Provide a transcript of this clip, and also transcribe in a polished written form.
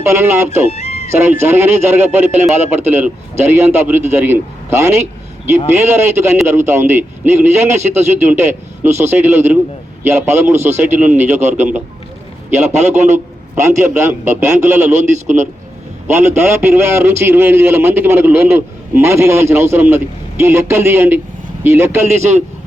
పనులను ఆపుతావు. సరే, అవి జరగని జరగకపోయి బాధపడతలేరు, జరిగేంత అభివృద్ధి జరిగింది. కానీ ఈ పేద రైతుకు అన్ని జరుగుతూ ఉంది. నీకు నిజంగా చిత్తశుద్ధి ఉంటే నువ్వు సొసైటీలోకి తిరుగు. ఇలా 13 సొసైటీలు నియోజకవర్గంలో, ఇలా 11 ప్రాంతీయ బ్యాంకులలో లోన్ తీసుకున్నారు. వాళ్ళు దాదాపు 26 నుంచి 28 వేల మందికి మనకు లోన్లు మాఫీ కావాల్సిన అవసరం ఉన్నది. ఈ లెక్కలు తీయండి. ఈ లెక్కలు తీసి